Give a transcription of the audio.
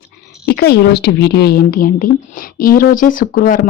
ఇక ఈరోజు వీడియో ఏంటి అంటే, ఈరోజే శుక్రవారం.